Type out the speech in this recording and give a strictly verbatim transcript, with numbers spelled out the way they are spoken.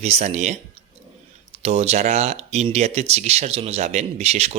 Visa নিয়ে। তো যারা ইন্ডিয়াতে চিকিৎসার জন্য যাবেন, বিশেষ করে।